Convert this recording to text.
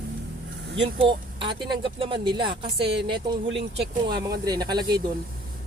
Yun po, tinanggap naman nila kasi netong huling check ko nga, mga Dre, nakalagay doon,